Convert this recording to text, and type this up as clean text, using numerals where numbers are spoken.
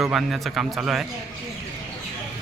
बांधण्याचं काम चालू आहे.